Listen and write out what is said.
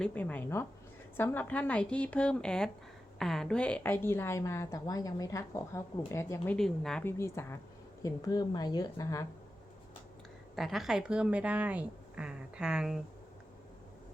ลิปใหม่ๆเนาะสำหรับท่านไหนที่เพิ่มแอด ด้วย ID Line มาแต่ว่ายังไม่ทักขอเข้ากลุ่มแอดยังไม่ดึงนะพี่ๆจ๋าเห็นเพิ่มมาเยอะนะคะ แต่ถ้าใครเพิ่มไม่ได้ ทาง